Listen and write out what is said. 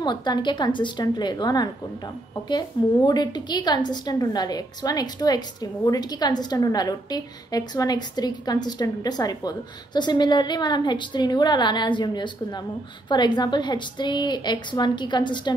మొత్తానికే కన్సిస్టెంట్ లేదు అని అనుకుంటాం. ఓకే, మూడిటికి కన్సిస్టెంట్ ఉండాలి, x1 x2 x3 మూడిటికి consistent ఉండాలి. ఒట్టి x1 x3కి కన్సిస్టెంట్ ఉంటే సరిపోదు. సో సిమిలర్లీ మనం h3ని కూడా అలానే అజ్యూమ్ చేసుకుందాము. For example h3 x1కి consistent.